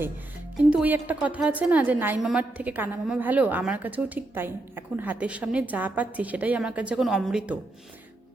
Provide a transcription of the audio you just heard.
কিন্তু ওই একটা কথা আছে না যে নাই মামার থেকে কানা মামা ভালো, আমার কাছেও ঠিক তাই। এখন হাতের সামনে যা পাচ্ছি সেটাই আমার কাছে এখন অমৃত।